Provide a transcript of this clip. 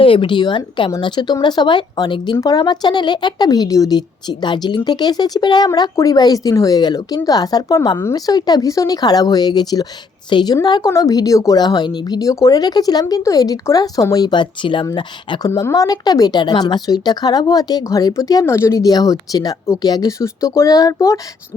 Everyone, কেমন আছো তোমরা সবাই? অনেকদিন পর আমার চ্যানেলে একটা ভিডিও দিচ্ছি। দার্জিলিং থেকে এসেছি প্রায় আমরা 20-22 দিন হয়ে গেল, কিন্তু আসার পর মাম্মামের শরীরটা ভীষণই খারাপ হয়ে গেছিলো, সেই জন্য আর কোনো ভিডিও করা হয়নি। ভিডিও করে রেখেছিলাম কিন্তু এডিট করার সময়ই পাচ্ছিলাম না। এখন মাম্মা অনেকটা বেটার আছে। মাম্মার শরীরটা খারাপ হওয়াতে ঘরের প্রতি আর নজরই দেওয়া হচ্ছে না। ওকে আগে সুস্থ করার পর।